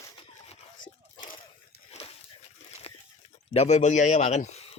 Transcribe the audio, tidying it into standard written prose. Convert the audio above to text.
เดี๋ยวไปเบิ่งยายบากัน